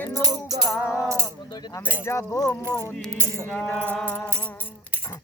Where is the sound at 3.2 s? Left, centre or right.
Right.